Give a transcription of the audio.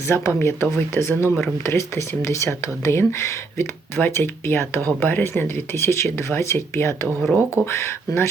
Запам'ятовуйте за номером 371 від 25 березня 2025 року. Наш